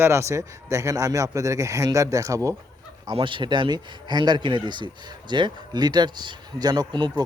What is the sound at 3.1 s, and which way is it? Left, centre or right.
Speech, right.